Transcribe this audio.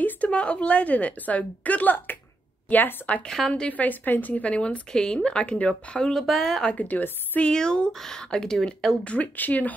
Least amount of lead in it, so good luck! Yes, I can do face painting if anyone's keen. I can do a polar bear, I could do a seal, I could do an Eldritchian